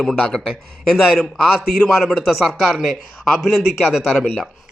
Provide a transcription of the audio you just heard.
ഉണ്ടാകട്ടെ. എന്തായാലും ആ തീരുമാനമെടുത്ത സർക്കാരിനെ അഭിനന്ദിക്കാതെ തരമില്ല.